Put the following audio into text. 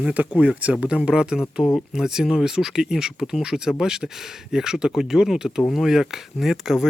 Не таку, як ця. Будемо брати на ці нові сушки іншу, тому що ця, бачите, якщо так от дьорнути, то воно як нитка.